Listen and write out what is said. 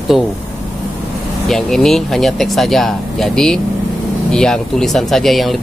Tuh. Yang ini hanya teks saja. Jadi yang tulisan saja yang lebih.